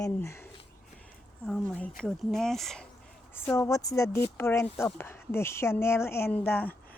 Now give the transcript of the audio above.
Oh my goodness. So what's the difference of the Chanel and the